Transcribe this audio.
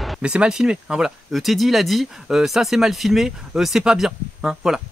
Mais c'est mal filmé, hein, voilà. Teddy il a dit, ça c'est mal filmé, c'est pas bien, hein, voilà.